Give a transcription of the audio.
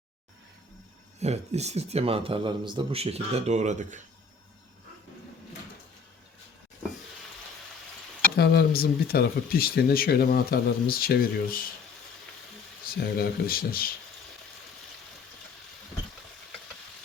Evet, istiridye mantarlarımızı da bu şekilde doğradık. Mantarlarımızın bir tarafı piştiğinde şöyle mantarlarımızı çeviriyoruz. Sevgili arkadaşlar.